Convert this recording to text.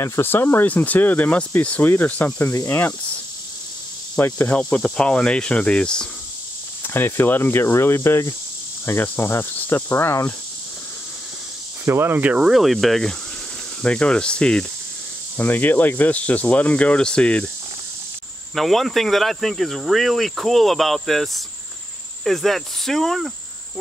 And for some reason too, they must be sweet or something. The ants like to help with the pollination of these. And if you let them get really big, I guess they'll have to step around. If you let them get really big, they go to seed. When they get like this, just let them go to seed. Now, one thing that I think is really cool about this is that soon